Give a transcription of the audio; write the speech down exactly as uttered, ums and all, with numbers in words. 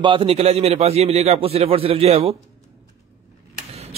बात निकला जी मेरे पास, ये मिलेगा आपको सिर्फ और सिर्फ जो है वो।